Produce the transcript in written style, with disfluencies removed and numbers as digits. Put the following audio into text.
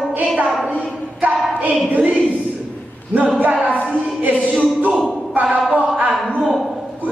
Établi quatre églises dans Galatie et surtout par rapport à nous.